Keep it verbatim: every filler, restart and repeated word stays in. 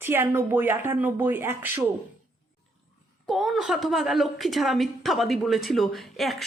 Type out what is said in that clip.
ছিয়ানব্বই, আটানব্বই, একশো। কোন হতভাগা লক্ষ্মী ছাড়া মিথ্যাবাদী বলেছিল একশো?